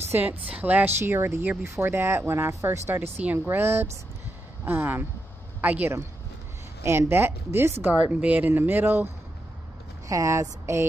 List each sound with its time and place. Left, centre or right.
0.1 s speech: right
0.9 s speech: right
6.8 s speech: right
7.9 s speech: centre
10.0 s speech: right